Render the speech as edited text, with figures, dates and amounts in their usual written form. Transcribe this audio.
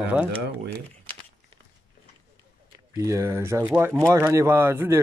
Hein? Oui. Puis, je vois, moi, j'en ai vendu déjà.